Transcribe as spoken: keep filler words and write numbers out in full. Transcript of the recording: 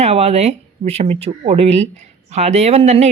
ആവാതെ വിഷമിച്ചു. ഒടുവിൽ മഹാദേവൻ തന്നെ.